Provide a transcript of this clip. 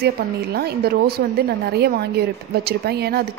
பண்ணிடலாம். இந்த ரோஸ் வந்து நான் நிறைய வாங்கி வச்சுருப்பேன். ஏன்னா அது